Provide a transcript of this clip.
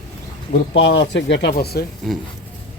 গরুর পা আছে, গেট আপ আছে।